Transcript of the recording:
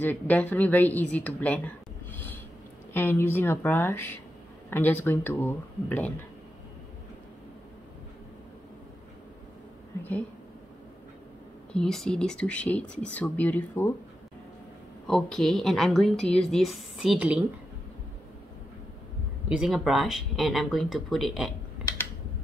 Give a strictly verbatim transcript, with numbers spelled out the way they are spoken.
It's definitely very easy to blend. And using a brush, I'm just going to blend. Okay, can you see these two shades? It's so beautiful. Okay, and I'm going to use this Seedling using a brush, and I'm going to put it at